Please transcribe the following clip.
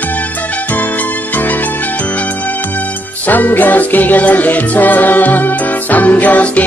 Some girls giggle a little, some girls giggle.